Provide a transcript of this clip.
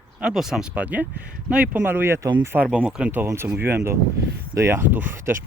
Albo sam spadnie. No i pomaluję tą farbą okrętową, co mówiłem, do jachtów. Też.